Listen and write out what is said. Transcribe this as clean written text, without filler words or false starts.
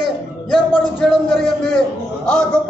ఏర్పాటు చేయడం జరిగింది. ఆ గొప్ప.